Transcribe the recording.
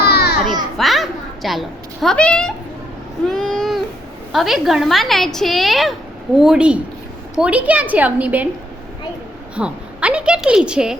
અરે વાહ! ચાલો, હવે ગણવાના છે હોડી. હોડી ક્યાં છે, અવનીબેન? હા, અને કેટલી છે?